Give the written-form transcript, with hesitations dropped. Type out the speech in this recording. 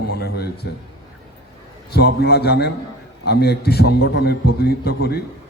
মনে হয়েছে। সো আপনারা জানেন আমি একটি সংগঠনের প্রতিনিধিত্ব করি।